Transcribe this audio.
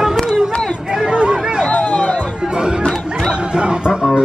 Uh-oh.